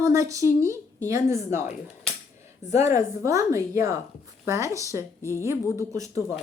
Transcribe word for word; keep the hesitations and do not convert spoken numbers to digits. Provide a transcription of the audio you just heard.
Вона чи ні, я не знаю. Зараз з вами я вперше її буду куштувати.